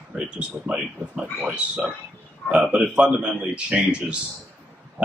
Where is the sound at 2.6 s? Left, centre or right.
Centre.